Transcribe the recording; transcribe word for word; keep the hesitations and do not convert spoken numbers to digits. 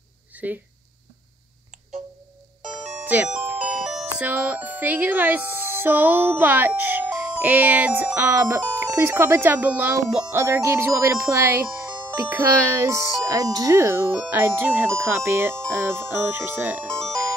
See? So yeah. So thank you guys so much, and um, please comment down below what other games you want me to play, because I do, I do have a copy of Ultra seven.